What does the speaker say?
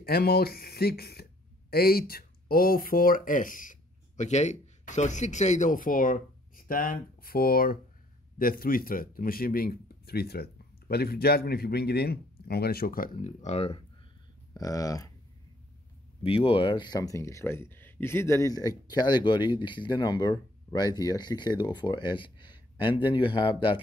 MO6804S, okay? So 6804 stand for the three thread, the machine being three thread. But if you, Jasmine, if you bring it in, I'm going to show our viewers something is right here. You see there is a category, this is the number right here, 6804S, and then you have that.